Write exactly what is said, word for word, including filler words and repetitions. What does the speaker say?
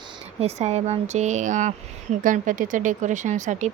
हे साहेब आमचे गणपतीचं डेकोरेशनसाठी.